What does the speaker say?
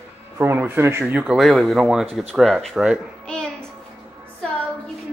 For when we finish your ukulele, we don't want it to get scratched, right? And so you can